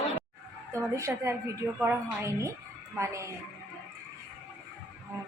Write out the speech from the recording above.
তোমাদের সাথে আর ভিডিও করা হয়নি, মানে।